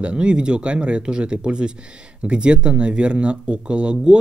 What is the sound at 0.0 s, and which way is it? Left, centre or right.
Speech, right.